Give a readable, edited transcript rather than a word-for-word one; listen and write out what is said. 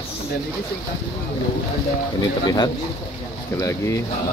Ini terlihat sekali lagi.